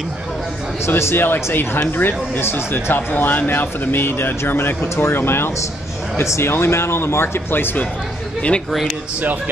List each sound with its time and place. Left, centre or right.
0.8 s speech: left
1.2 s speech: left
6.1 s speech: left